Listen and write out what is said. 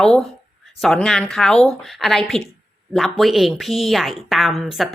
สอนงานเขาอะไรผิดรับไว้เองพี่ใหญ่ตามส